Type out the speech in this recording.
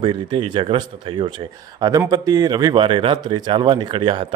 રીતે ઇજાગ્રસ્ત થયો છે. આ દંપતી રવિવારે રાત્રે ચાલવા નીકળ્યા હતા.